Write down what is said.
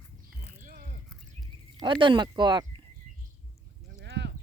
โอ้ต้นมะกอก